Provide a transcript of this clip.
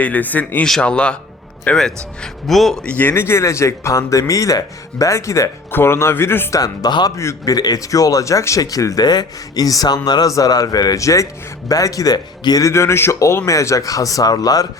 Eylesin inşallah. Evet, bu yeni gelecek pandemiyle belki de koronavirüsten daha büyük bir etki olacak şekilde insanlara zarar verecek, belki de geri dönüşü olmayacak hasarlar.